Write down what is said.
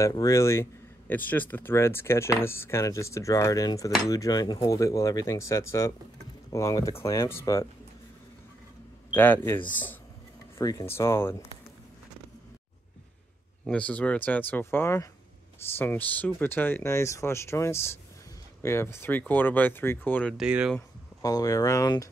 That really, it's just the threads catching. This is kind of just to draw it in for the glue joint and hold it while everything sets up along with the clamps, but that is freaking solid. And this is where it's at so far. Some super tight, nice flush joints. We have 3/4 by 3/4 dado all the way around.